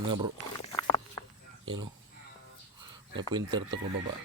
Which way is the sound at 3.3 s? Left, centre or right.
Centre.